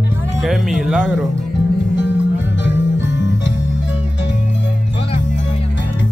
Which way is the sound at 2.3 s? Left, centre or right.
Left.